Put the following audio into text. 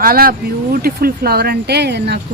చాలా beautiful flower అంటే నాకు.